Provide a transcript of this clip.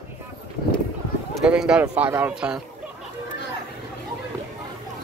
I'm giving that a 5 out of 10.